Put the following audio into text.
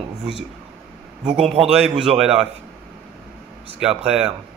Vous comprendrez, vous aurez la ref. Parce qu'après,